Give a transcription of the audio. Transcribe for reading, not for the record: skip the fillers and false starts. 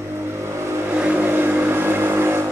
(no speech)